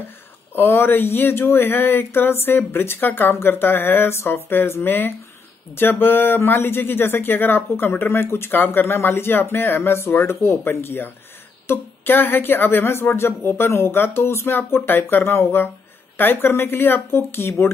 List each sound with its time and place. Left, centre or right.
0.6 s speech: left